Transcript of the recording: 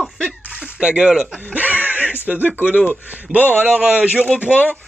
Ta gueule. Espèce de cono. Bon, alors je reprends.